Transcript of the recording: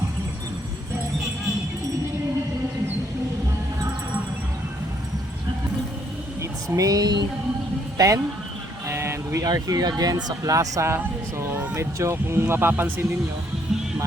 It's May 10 and we are here again sa plaza. So medyo kung mapapansin ninyo,